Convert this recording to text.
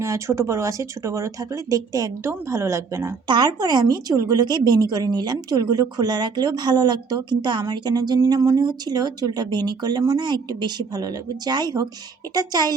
ছোট বড় আছে, ছোট বড় থাকলে দেখতে একদম ভালো লাগবে না। তারপরে আমি চুলগুলোকে বেনি করে নিলাম। চুলগুলো খোলা রাখলেও ভালো লাগতো, কিন্তু আমার কেন জানি না মনে হচ্ছিল চুলটা বেনি করলে মনে হয় একটু বেশি ভালো লাগবে। যাই হোক, এটা চাইলে।